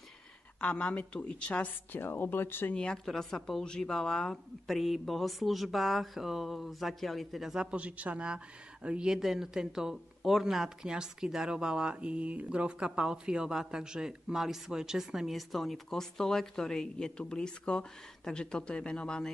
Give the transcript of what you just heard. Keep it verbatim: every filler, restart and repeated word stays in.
A máme tu i časť oblečenia, ktorá sa používala pri bohoslužbách. Zatiaľ je teda zapožičaná. Jeden tento ornát kňažský darovala i grófka Pálffyová, takže mali svoje čestné miesto oni v kostole, ktoré je tu blízko, takže toto je venované.